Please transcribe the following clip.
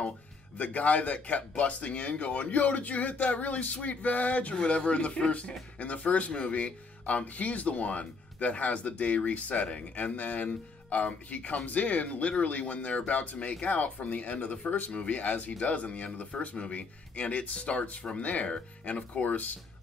The guy that kept busting in going, yo, did you hit that really sweet vag or whatever in the first movie, he's the one that has the day resetting. And then he comes in literally when they're about to make out from the end of the first movie, as he does in the end of the first movie, and it starts from there. And of course,